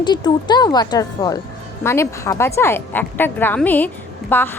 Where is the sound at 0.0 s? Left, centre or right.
Centre.